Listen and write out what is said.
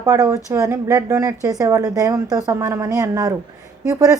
కాపాడవచ్చు అని, blood donate చేసేవాళ్ళు దైవంతో సమానమని అన్నారు. ఈ.